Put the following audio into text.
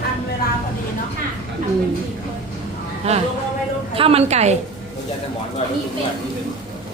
ทันเวลาพอดีเนาะ ค่ะ อืม ข้าวมันไก่ รถยาสมอนก็ นี่เป็น